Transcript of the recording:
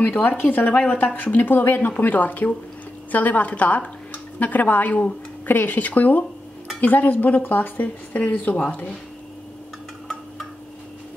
Помідорки заливаю отак, щоб не було видно помідорків. Заливати так, накриваю кришечкою і зараз буду класти стерилізувати.